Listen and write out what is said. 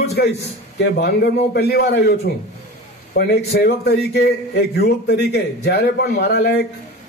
જ કહીશ કે ભાનગઢમાં હું પહેલી વાર આવ્યો છું, પણ એક સેવક તરીકે, એક યુવક તરીકે જ્યારે પણ મારા લાયક